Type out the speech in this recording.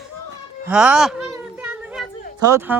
हा. हो, थांब.